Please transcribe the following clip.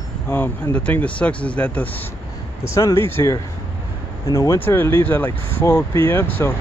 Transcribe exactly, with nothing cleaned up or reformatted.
Um, and the thing that sucks is that the, the sun leaves here. In the winter, it leaves at like four P M So.